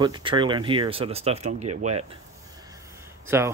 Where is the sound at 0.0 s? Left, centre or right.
Centre.